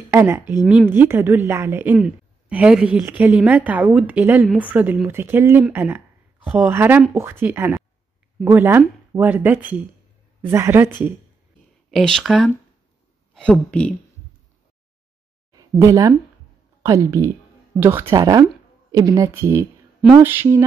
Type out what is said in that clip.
أنا. الميم دي تدل على إن هذه الكلمة تعود إلى المفرد المتكلم أنا. خواهرم أختي أنا. گلم وردتي زهرتي. عشقم حبي. دلم قلبي. دخترم ابنتي. ماشینم.